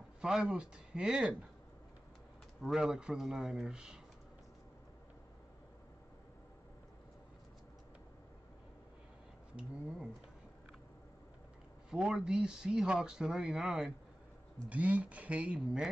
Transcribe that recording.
5 of 10 relic for the Niners. For the Seahawks to 99, DK.